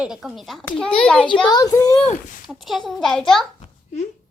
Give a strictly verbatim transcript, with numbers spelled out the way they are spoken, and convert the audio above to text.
낼 겁니다. 어떻게 하는지 알죠? 마세요. 어떻게 하시는지 알죠? 응?